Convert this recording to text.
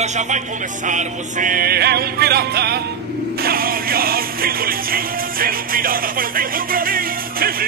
Já vai começar, você é um pirata. Yar, yar, pirulitim, ser um pirata foi feito pra mim. Livre.